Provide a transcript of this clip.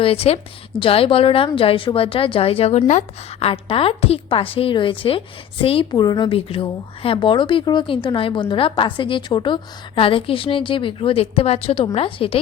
রয়েছে জয় বলরাম, জয় সুভদ্রা, জয় জগন্নাথ। আর তার ঠিক পাশেই রয়েছে সেই পুরনো বিগ্রহ। হ্যাঁ, বড় বিগ্রহ কিন্তু নয় বন্ধুরা, পাশে যে ছোট রাধাকৃষ্ণের যে বিগ্রহ দেখতে পাচ্ছ তোমরা, সেটাই।